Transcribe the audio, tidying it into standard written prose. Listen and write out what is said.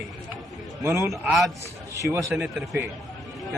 म्हणून आज शिवसेनेतर्फे.